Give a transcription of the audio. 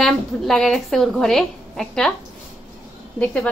Lamp লাগাই রাখছে ওর ঘরে একটা, দেখতে।